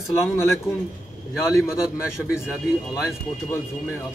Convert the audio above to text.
अस्सलाम वालेकुम या अली मदद। मैं Shabir Zaidi alliance portable zoo में आप।